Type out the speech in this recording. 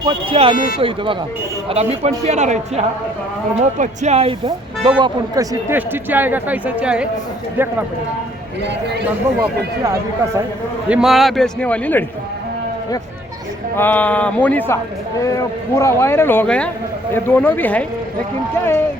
मोफत चहा मिळतो इथं बघा. आता मी पण पिणार आहे चहा, तर मोफत चहा आहे इथं. बघू आपण कशी टेस्टी चहा आहे का कैसा चहा आहे, देखना पडेगा. मग बघू आपण चहा बी कसा आहे. ही माळा बेचने वाली लड़की एक मोनिसा, ये पूरा वायरल हो गया. ये दोनों भी है, लेकिन क्या है.